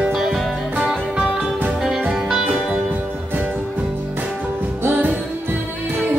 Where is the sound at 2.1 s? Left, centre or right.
Centre.